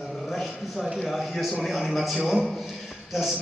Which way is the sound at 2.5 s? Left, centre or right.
Centre.